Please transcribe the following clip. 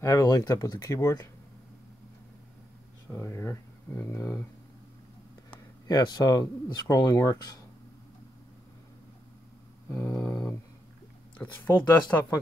I have it linked up with the keyboard. So here, and yeah, so the scrolling works. It's full desktop